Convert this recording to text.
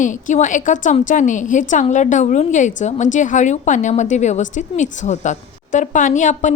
किंवा एका चमच्याने हे चांगलं ढवळून घ्यायचं, म्हणजे हळीव पाण्यामध्ये व्यवस्थित मिक्स होतात. तर पाणी आपण